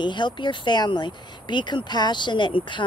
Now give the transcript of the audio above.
Help your family. Be compassionate and kind.